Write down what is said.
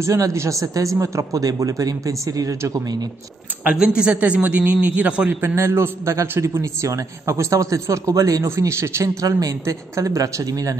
Al 17° è troppo debole per impensierire Giacomini. Al 27° Di Ninni tira fuori il pennello da calcio di punizione, ma questa volta il suo arcobaleno finisce centralmente tra le braccia di Milanese.